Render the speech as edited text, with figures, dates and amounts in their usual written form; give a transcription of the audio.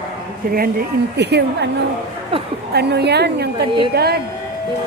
380 yung ano yan, yung kantidad.